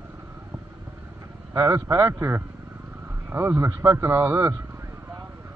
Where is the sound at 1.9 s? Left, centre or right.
Right.